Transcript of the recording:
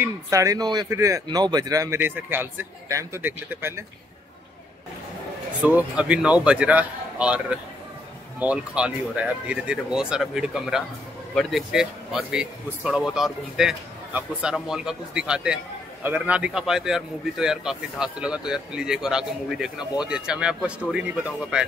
9:30 या फिर 9 बज रहा है मेरे ऐसा ख्याल से। टाइम तो देख लेते पहले। अभी 9 बज रहा और मॉल खाली हो रहा है अब धीरे धीरे, बहुत सारा भीड़ कम रहा। बट देखते हैं और भी कुछ थोड़ा बहुत और घूमते हैं, आपको सारा मॉल का कुछ दिखाते हैं। अगर ना दिखा पाए तो यार मूवी तो यार काफ़ी धांसू लगा, तो यार प्लीज़ एक बार आके मूवी देखना, बहुत ही अच्छा। मैं आपको स्टोरी नहीं बताऊंगा पहले।